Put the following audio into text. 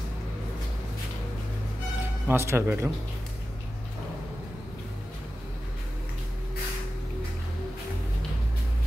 Master bedroom.